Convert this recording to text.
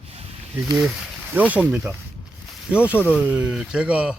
이게 요소입니다. 요소를 제가